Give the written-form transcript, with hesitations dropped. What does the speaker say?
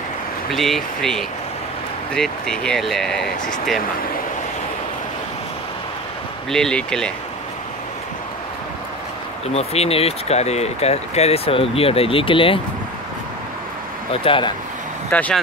Bli fri. Dritt i hele systemet. Bli lykkelig. Du må finne ut hva det er som gjør deg lykkelig, og ta den. Ta sjansen.